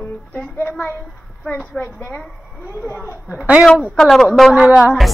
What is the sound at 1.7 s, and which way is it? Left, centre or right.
Speech, left.